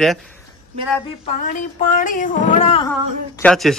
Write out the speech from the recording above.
है। मेरा भी पानी पानी होना। क्या चीज?